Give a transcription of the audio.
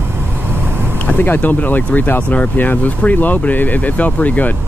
I think I dumped it at like 3,000 RPMs. It was pretty low, but it felt pretty good.